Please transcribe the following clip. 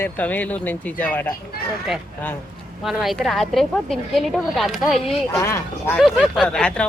ఏలూరు నుంచి విజయవాడ. ఓకే. మనం అయితే రాత్రి అయిపోద్ది ఇంటికి వెళ్ళేటప్పుడు అంతా అయ్యి. రాత్రి.